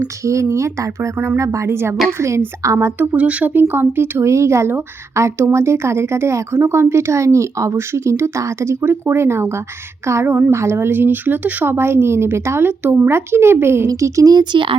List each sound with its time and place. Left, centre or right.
0.3 s speech: right
1.7 s speech: right
2.7 s a woman's voice: right
3.2 s speech: right
3.5 s a woman's voice: right
4.2 s a woman's voice: right
13.8 s speech: right